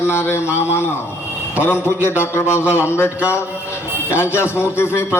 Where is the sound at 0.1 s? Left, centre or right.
Left.